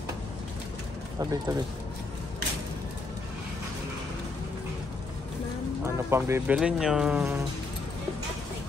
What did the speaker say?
Tabi, tabi. Ano pang bibili nyo?